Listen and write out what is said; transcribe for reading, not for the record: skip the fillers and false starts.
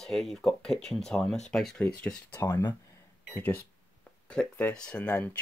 Here you've got kitchen timer, so basically it's just a timer. So just click this and then